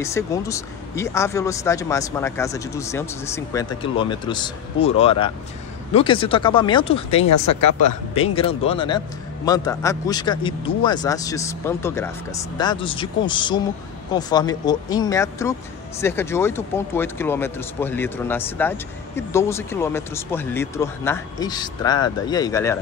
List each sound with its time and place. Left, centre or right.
0.0 s speech: centre
7.2 s speech: left
8.1 s speech: centre